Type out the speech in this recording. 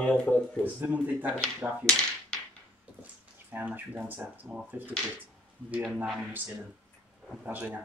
Akurat plus. Gdybym tej tarczy trafił, trafiałem na siódemce, to było 50-50. Biłem na -1 obrażenia.